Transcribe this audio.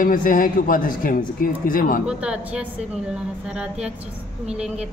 में से हैं कि उपाध्यक्ष खेमे से, किसे मान? हमको तो अध्यक्ष से मिलना है सर, अध्यक्ष मिलेंगे।